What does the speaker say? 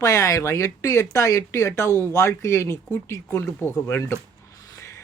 பையன் ஆயிடலாம். 8 8 8 8 உன் வாழ்க்கையை நீ கூட்டி கொண்டு போக வேண்டும்.